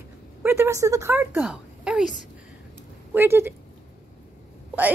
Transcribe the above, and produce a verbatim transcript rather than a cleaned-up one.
Where'd the rest of the card go? Aries, where did... What?